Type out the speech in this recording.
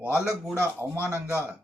వాళ్ళకు కూడా అవమానంగా.